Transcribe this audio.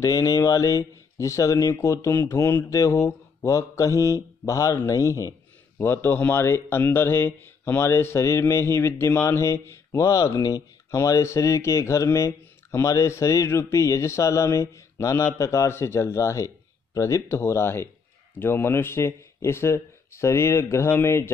देने वाले जिस अग्नि को तुम ढूंढते हो वह कहीं बाहर नहीं है, वह तो हमारे अंदर है, हमारे शरीर में ही विद्यमान है। वह अग्नि हमारे शरीर के घर में, हमारे शरीर रूपी यज्ञशाला में नाना प्रकार से जल रहा है, प्रदीप्त हो रहा है। जो मनुष्य इस शरीर गृह में।